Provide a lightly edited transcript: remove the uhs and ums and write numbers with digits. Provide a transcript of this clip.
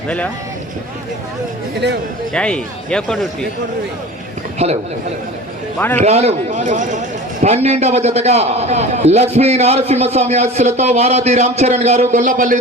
Hello. 12వ జతగా లక్ష్మీ నరసింహస్వామి ఆశీస్సులతో వారాది రామ్ చరణ్ గారు గొల్లపల్లి.